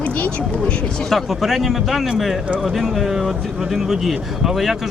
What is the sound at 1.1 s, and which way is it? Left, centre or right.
Speech, centre.